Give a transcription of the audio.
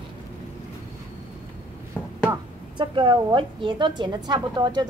哦，这个我也都剪的差不多，就。